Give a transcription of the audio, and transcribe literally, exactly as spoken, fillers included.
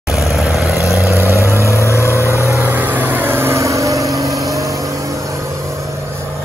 (no speech)